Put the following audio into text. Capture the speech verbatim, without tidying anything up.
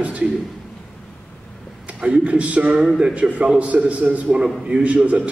To you? Are you concerned that your fellow citizens want to use you as a